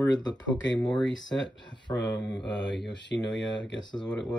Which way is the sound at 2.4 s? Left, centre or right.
Left.